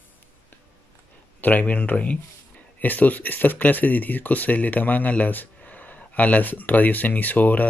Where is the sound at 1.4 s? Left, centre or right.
Left.